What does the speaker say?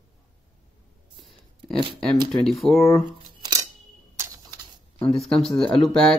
FM24, and this comes as an alu pack.